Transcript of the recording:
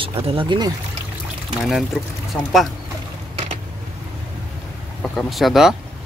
Ada lagi nih mainan truk sampah. Apakah masih ada?